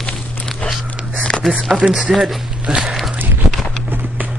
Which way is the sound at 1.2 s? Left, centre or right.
Left.